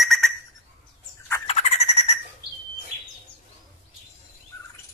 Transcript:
(no speech)